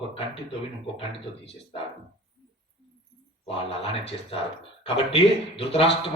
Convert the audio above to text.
ఒక కంటితో విని ఇంకో కంటితో తీసేస్తారు. వాళ్ళు అలానే చేస్తారు. కాబట్టి ధృతరాష్ట్ర.